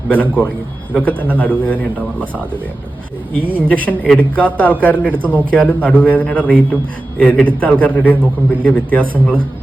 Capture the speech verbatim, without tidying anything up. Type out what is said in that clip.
ബലം കുറയും. ഇതൊക്കെ തന്നെ നടുവേദന ഉണ്ടാവാനുള്ള സാധ്യതയുണ്ട്. ഈ ഇഞ്ചക്ഷൻ എടുക്കാത്ത ആൾക്കാരുടെ എടുത്ത് നോക്കിയാലും നടുവേദനയുടെ റേറ്റും എടുത്ത ആൾക്കാരുടെ ഇടയിൽ നോക്കുമ്പോൾ വലിയ വ്യത്യാസങ്ങൾ.